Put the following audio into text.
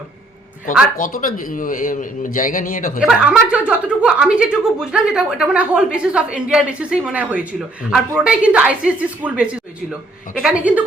কতটা জায়গা নিয়ে এটা হয়েছে? এবার আমার যতটুকু আমি যেটুকু বুঝলাম, যেটা এটা মনে হয় whole basis of ইন্ডিয়ার বেসিসেই মনে হয় হয়েছিল, আর পুরোটাই কিন্তু ICSE school basis হয়েছিল। এখানে কিন্তু।